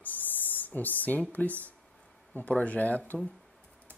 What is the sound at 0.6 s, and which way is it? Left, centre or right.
Speech, left.